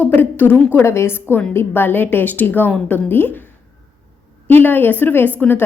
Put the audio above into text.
కొబ్బరి తురుము కూడా వేసుకోండి, భలే టేస్టీగా ఉంటుంది. ఇలా ఎసురు వేసుకున్న